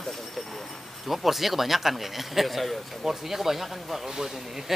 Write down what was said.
Cuma porsinya kebanyakan kayaknya. Iya, saya. Porsinya kebanyakan Pak kalau buat ini.